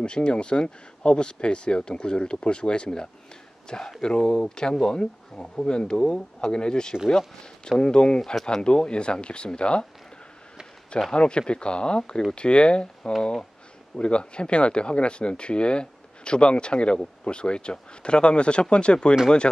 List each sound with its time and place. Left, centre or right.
0.0 s speech: left
8.4 s speech: centre
8.6 s speech: left
11.1 s speech: left